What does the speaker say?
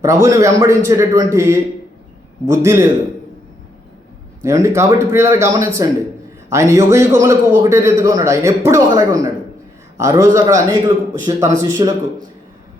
ప్రభుని వెంబడించేటటువంటి బుద్ధి లేదు. ఏమండి? కాబట్టి ప్రియులారా గమనించండి, ఆయన యుగ యుగములకు ఒకటే రీతిగా ఉన్నాడు. ఆయన ఎప్పుడూ ఒకలాగే ఉన్నాడు. ఆ రోజు అక్కడ అనేకులకు, తన శిష్యులకు